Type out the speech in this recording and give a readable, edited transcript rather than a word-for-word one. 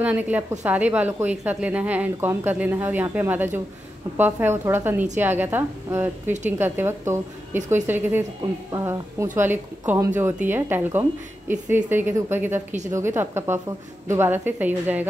बनाने के लिए आपको सारे बालों को एक साथ लेना है एंड कॉम कर लेना है। और यहाँ पे हमारा जो पफ है वो थोड़ा सा नीचे आ गया था ट्विस्टिंग करते वक्त, तो इसको इस तरीके से पूंछ वाली कॉम जो होती है टाइल कॉम, इससे इस तरीके से ऊपर की तरफ खींच दोगे तो आपका पफ दोबारा से सही हो जाएगा।